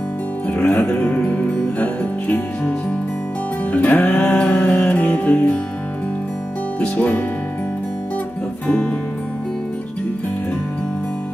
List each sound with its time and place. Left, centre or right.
0.5 s music: left
3.7 s music: left
6.8 s music: left
8.6 s music: centre